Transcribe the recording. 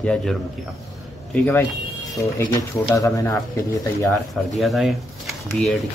या जुर्म किया। ठीक है भाई, तो एक ये छोटा सा मैंने आपके लिए तैयार कर दिया था ये B.Ed।